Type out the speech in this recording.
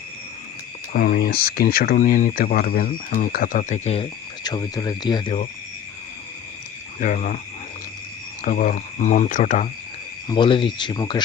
আমি স্ক্রিনশটও নিয়ে নিতে পারবেন, আমি খাতা থেকে ছবি তুলে দিয়ে দেব। জয় মা। এবার মন্ত্রটা বলে দিচ্ছি মুখের।